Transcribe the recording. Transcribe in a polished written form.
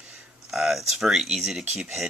It's very easy to keep hidden.